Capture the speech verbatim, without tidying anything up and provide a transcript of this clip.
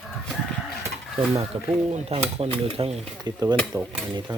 ส่วนมากก็พู้นทางคนอยู่ทางทิศตะวันตก อันนี้ทาง